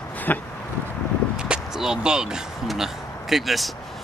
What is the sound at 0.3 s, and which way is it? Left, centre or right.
Speech, left.